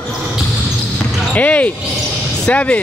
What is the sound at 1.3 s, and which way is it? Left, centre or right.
Speech, left.